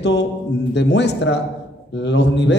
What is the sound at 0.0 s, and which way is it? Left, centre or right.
Mantra, left.